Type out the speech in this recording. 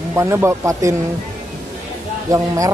Umpannya patin yang merah.